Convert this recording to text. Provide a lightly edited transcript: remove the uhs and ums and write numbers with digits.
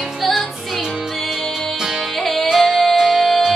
Floats.